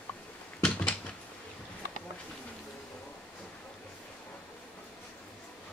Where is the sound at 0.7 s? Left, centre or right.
Left.